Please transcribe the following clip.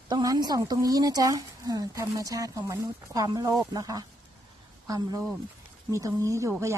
ตรงนั้นส่องตรงนี้นะจ๊ะธรรมชาติของมนุษย์ความโลภนะคะ ความโลภมีตรงนี้อยู่ก็อยาก